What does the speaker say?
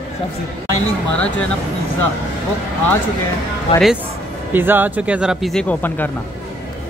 सबसे। फाइनली हमारा जो है ना पिज़्ज़ा वो आ चुके हैं। अरे पिज़्ज़ा आ चुके हैं, ज़रा पिज़्ज़े को ओपन करना।